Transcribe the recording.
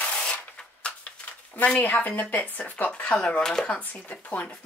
I'm only having the bits that have got colour on. I can't see the point of